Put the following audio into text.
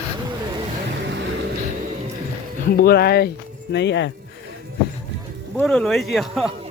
બોર આય નહીં આય, બોરો લોહી ગયો.